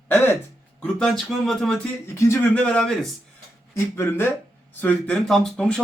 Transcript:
Evet, gruptan çıkmanın matematiği ikinci bölümde beraberiz. İlk bölümde söylediklerim tam tutmamış.